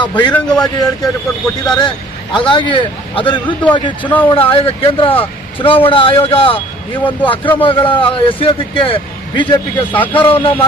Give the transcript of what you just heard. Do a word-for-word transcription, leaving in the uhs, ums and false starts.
ಬಹಿರಂಗವಾಗಿ ಹೇಳಿಕೆ ಕೊಟ್ಟಿದ್ದಾರೆ. ಹಾಗಾಗಿ ಅದರ ವಿರುದ್ಧವಾಗಿ ಚುನಾವಣಾ ಆಯೋಗ, ಕೇಂದ್ರ ಚುನಾವಣಾ ಆಯೋಗ ಈ ಒಂದು ಅಕ್ರಮಗಳ ಎಸೆಯೋದಕ್ಕೆ ಬಿಜೆಪಿಗೆ ಸಹಕಾರವನ್ನ.